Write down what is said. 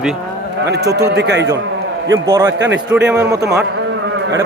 মানে চতুর্দিকে আয়োজন, বড় একখান স্টেডিয়ামের মতো মাঠ। এটা।